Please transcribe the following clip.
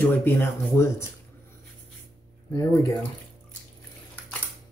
Enjoy being out in the woods. There we go.